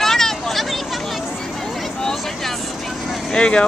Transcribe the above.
There you go.